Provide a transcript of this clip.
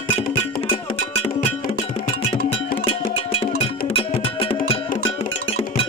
(no speech)